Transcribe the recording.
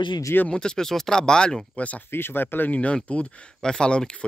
Hoje em dia muitas pessoas trabalham com essa ficha, vai planilhando tudo, vai falando que foi.